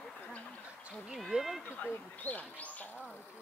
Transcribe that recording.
저기 위에만 피고 밑에는 안 폈어요. 여기.